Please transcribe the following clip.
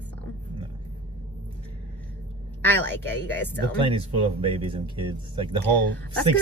So. No. I like it, you guys still. The plane is full of babies and kids. Like the whole six.